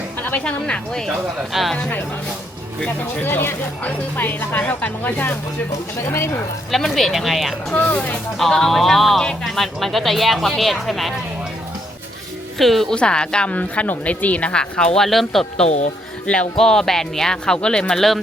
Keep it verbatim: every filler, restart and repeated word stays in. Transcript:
มันเอาไปชั่งน้ำหนักเว้ย อ่า ชั่งน้ำหนักแต่สมมติซื้ออันเนี้ยซื้อไปราคาเท่ากันมันก็ชั่งแต่มันก็ไม่ได้ถูกอะ แล้วมัน weight ยังไงอ่ะ เออ อ๋อ ก็เอามาชั่งมันแยกกัน มันมันก็จะแยกประเภทใช่ไหม คืออุตสาหกรรมขนมในจีนนะคะเขาว่าเริ่มเติบโต แล้วก็แบรนด์เนี้ยเขาก็เลยมาเริ่ม